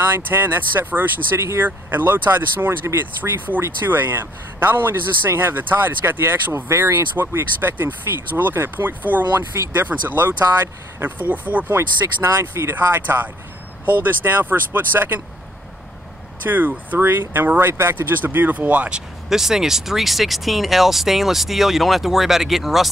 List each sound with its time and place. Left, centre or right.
0.1 s speech: right
11.7 s speech: right
12.7 s speech: right
16.4 s speech: right
19.2 s speech: centre